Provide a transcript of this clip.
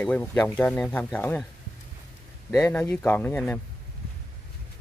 Quay một vòng cho anh em tham khảo nha. Để nó dưới còn nữa nha anh em.